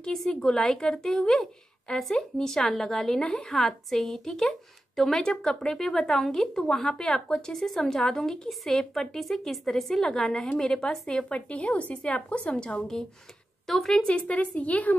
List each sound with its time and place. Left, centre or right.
0.0 s a woman's voice: centre
13.7 s a woman's voice: centre
14.0 s speech: left